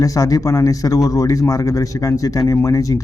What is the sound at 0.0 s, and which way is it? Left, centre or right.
Speech, left.